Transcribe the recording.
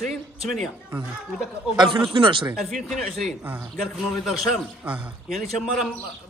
8 وداك 2022. 2022 قال لك نوري دار شام. يعني تما راه.